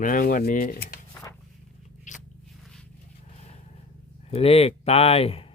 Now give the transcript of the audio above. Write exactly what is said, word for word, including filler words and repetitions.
นะงวดนี้ เลขตาย